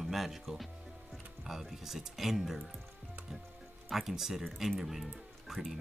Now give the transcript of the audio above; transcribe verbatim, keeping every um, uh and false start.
Magical, uh, because it's Ender, and I consider Enderman pretty.